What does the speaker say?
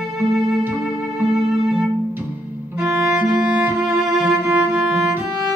(no speech)